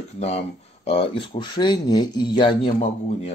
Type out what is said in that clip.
К нам искушение, и я не могу не